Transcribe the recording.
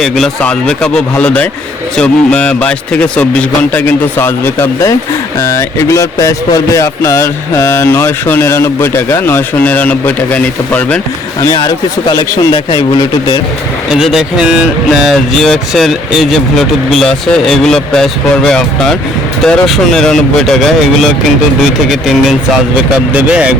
এগুলো চার্জ ব্যাকআপও ভালো দেয়, 22 থেকে 24 ঘন্টা কিন্তু চার্জ ব্যাকআপ দেয়। এগুলোর প্রাইস পড়বে আপনার 999 টাকা, 999 টাকায় নিতে পারবেন। আমি আরও কিছু কালেকশন দেখাই ব্লুটুথের। এই যে দেখেন জিওএক্সের এই যে ব্লুটুথগুলো আছে, এগুলো প্রাইস পড়বে আপনার 1399 টাকা। এগুলো কিন্তু 2 থেকে 3 দিন চার্জ ব্যাকআপ দেবে। এক